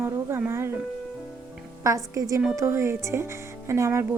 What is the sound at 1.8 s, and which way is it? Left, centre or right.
Speech, right.